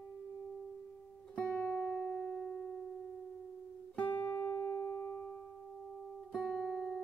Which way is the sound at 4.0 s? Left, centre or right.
Left.